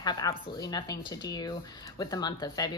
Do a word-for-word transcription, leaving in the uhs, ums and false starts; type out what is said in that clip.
Have absolutely nothing to do with the month of February.